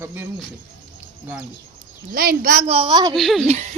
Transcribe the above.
ખબર હું છે ગાંડું. લઈને ભાગવા વાર.